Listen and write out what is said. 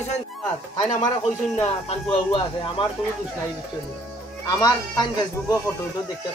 তাইন আমারে কইছইন না, তান ফুয়া উয়া আছে, আমার কুনু দোষ নাই, বুঝছো নি? আমার তাইন ফেসবুকো ফটো উটো দেখিয়া।